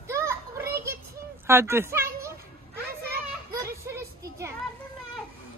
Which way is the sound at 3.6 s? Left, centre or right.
Centre.